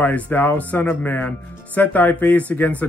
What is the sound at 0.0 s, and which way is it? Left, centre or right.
Speech, left.